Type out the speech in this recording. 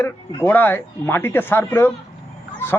গোড়ায় মাটিতে সার প্রয়োগ।